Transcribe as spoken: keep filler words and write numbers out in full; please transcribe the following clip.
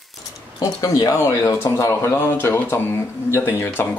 好，咁而家我哋就浸晒落去啦，最好浸一定要浸。